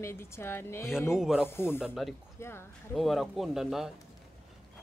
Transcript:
Meddy cyane. Oya, n'ubu barakundana ariko. Ya, N'ubu barakundana.